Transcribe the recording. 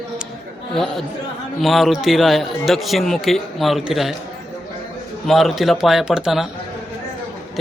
मारुतीराय, दक्षिणमुखी मारुतीराय. मारुतीला पाया पडताना.